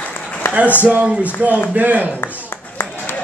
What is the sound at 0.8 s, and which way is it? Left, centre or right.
A man's voice, right.